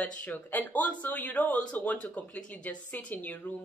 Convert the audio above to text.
That shock. And also, you don't also want to completely just sit in your room.